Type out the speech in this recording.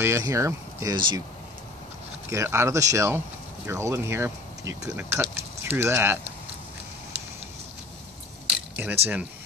Here is you get it out of the shell, you're holding here, you're going to cut through that, and it's in.